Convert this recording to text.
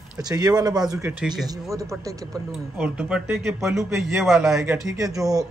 अच्छा, ये वाला बाजू के, ठीक है जी, वो दुपट्टे के पल्लू हैं। और दुपट्टे के पल्लू पे ये वाला आएगा, ठीक है, जो।